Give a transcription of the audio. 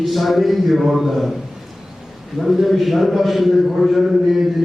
Sahne gidiyor orada. Lan demiş, yanı başındaki hocanın neydi?